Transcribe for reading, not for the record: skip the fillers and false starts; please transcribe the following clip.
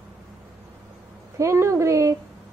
Fenugreek.